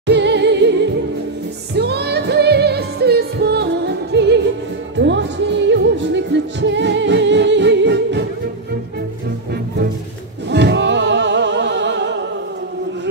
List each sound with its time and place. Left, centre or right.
0.0 s music: right
10.5 s music: right